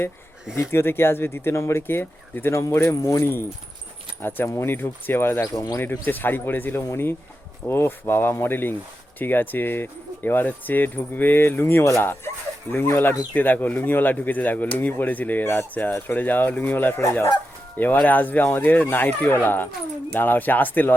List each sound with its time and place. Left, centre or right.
0.7 s speech: left
2.9 s speech: left
3.2 s speech: left
4.4 s speech: left
4.7 s speech: left
5.4 s speech: left
5.8 s speech: left
12.7 s speech: left
17.0 s speech: left
17.7 s speech: left